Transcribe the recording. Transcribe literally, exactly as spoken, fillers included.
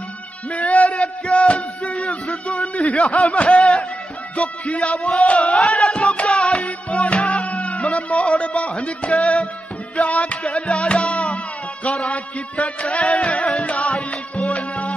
मेरे कैसी इस दुनिया में दुखिया वो लुगाई कोना, मन मोड़ बांध के ब्याह के लाया करा की तटे लाई कोना।